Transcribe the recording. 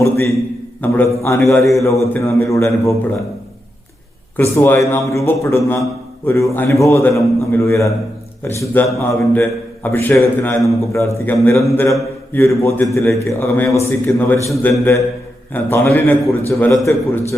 സമൃദ്ധി നമ്മുടെ ആനുകാലിക ലോകത്തിന് നമ്മിലൂടെ അനുഭവപ്പെടാൻ, ക്രിസ്തുവായി നാം രൂപപ്പെടുന്ന ഒരു അനുഭവതലം നമ്മിൽ ഉയരാൻ പരിശുദ്ധാത്മാവിന്റെ അഭിഷേകത്തിനായി നമുക്ക് പ്രാർത്ഥിക്കാം. നിരന്തരം ഈ ഒരു ബോധ്യത്തിലേക്ക്, അകമേ വസിക്കുന്ന പരിശുദ്ധന്റെ തണലിനെക്കുറിച്ച്, ബലത്തെക്കുറിച്ച്.